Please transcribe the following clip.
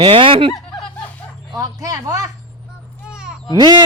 แม่น ออกแท้บ่ นี่